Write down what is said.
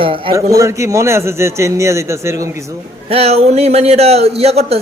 আর ওনার কি মনে আছে যে চেইন নিয়ে যাইতেছে এরকম কিছু? হ্যাঁ, উনি মানে এটা ইয়া করতেছে।